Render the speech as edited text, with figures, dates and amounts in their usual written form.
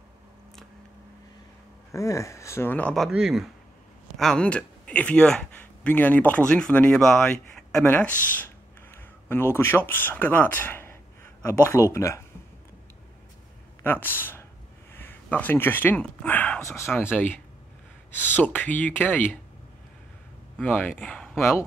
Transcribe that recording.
Yeah, so not a bad room. And if you're bringing any bottles in from the nearby M&S and the local shops, look at that. A bottle opener. That's interesting. What's that sign say? Suck UK. Right, well,